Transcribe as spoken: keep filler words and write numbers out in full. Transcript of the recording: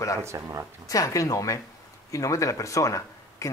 Alziamo un attimo. C'è anche il nome, il nome della persona.